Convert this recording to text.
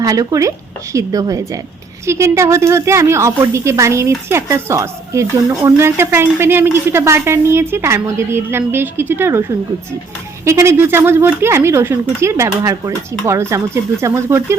ভালো করে সিদ্ধ হয়ে যায়। চিকেনটা হতে হতে আমি অপর দিকে বানিয়ে নিচ্ছি একটা সস। এর জন্য অন্য একটা ফ্রাইং প্যানে আমি কিছুটা বাটার নিয়েছি, তার মধ্যে দিয়ে দিলাম বেশ কিছুটা রসুন কুচি। এখানে 2 চামচ ভর্তি আমি রসুন কুচির ব্যবহার করেছি, বড় চামচের 2 চামচ ভর্তি।